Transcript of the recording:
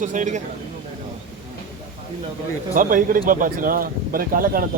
ಸೈಡ್ಗೆ ಬಾಪ, ಈ ಕಡೆಗೆ ಬಾಪ ಚಿನ್ನ, ಬರೀ ಕಾಲ ಕಾಣುತ್ತೆ.